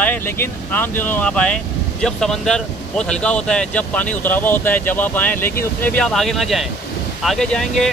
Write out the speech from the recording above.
आए, लेकिन आम दिनों आप आएँ जब समंदर बहुत हल्का होता है, जब पानी उतरा हुआ होता है, जब आप आएँ, लेकिन उसमें भी आप आगे ना जाएँ। आगे जाएंगे।